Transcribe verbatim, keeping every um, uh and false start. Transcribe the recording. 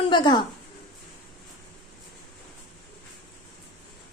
बघा.